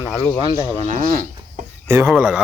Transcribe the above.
আলু বাঁধতে হবে না। এইভাবে লাগা।